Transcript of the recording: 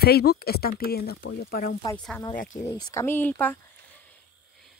Facebook están pidiendo apoyo para un paisano de aquí de Ixcamilpa.